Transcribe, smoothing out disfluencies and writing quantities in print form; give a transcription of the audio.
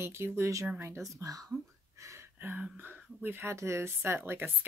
Make you lose your mind as well. We've had to set like a schedule.